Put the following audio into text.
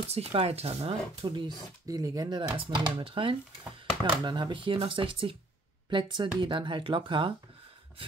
Sich weiter, ne? Tu die Legende da erstmal wieder mit rein. Ja, und dann habe ich hier noch 60 Plätze, die dann halt locker.